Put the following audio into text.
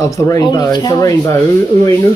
Of the rainbow, Uenuku.